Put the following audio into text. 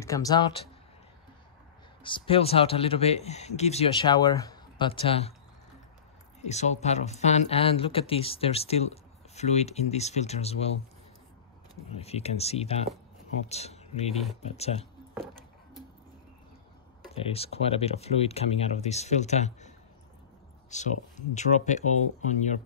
Comes out, spills out a little bit, gives you a shower, but it's all part of fun. And look at this, there's still fluid in this filter as well. I don't know if you can see that, not really, but there is quite a bit of fluid coming out of this filter. So drop it all on your